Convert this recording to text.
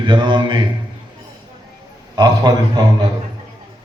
జనాన్ని ఆస్వాదిస్తూ ఉన్నారు.